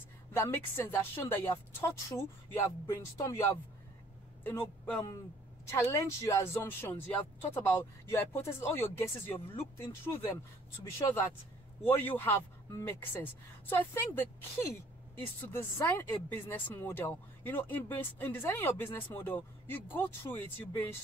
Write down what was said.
That makes sense, that's shown that you have thought through, you have brainstormed, you have challenged your assumptions, you have thought about your hypothesis, all your guesses, you have looked into them to be sure that what you have makes sense. So I think the key is to design a business model. You know, in designing your business model, you go through it, you brainstorm.